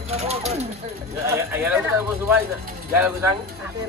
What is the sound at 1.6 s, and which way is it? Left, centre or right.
Speech, centre.